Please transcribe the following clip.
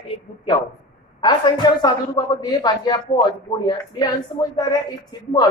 એક દૂત્યાંશ. આ સંખ્યાનું સાદું રૂપ આપણે 2 ભાગ્યા 5 ગુણ્યા 2 અંશમાં જતા રહ્યા, એક છેદમાં.